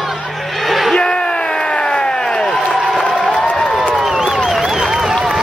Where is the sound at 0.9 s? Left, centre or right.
Left.